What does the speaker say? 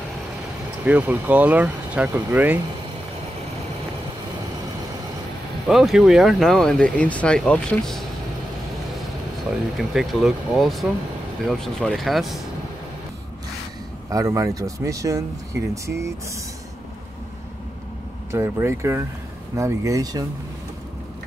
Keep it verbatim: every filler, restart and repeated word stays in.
Beautiful color, charcoal gray. Well, here we are now in the inside options. So you can take a look also the options what it has. Automatic transmission, heated seats, trail breaker, navigation.